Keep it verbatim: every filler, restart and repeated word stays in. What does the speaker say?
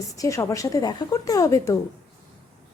এসছে, সবার সাথে দেখা করতে হবে তো।